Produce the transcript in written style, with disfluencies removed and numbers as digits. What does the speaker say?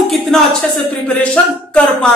कितना अच्छे से प्रिपरेशन कर पा।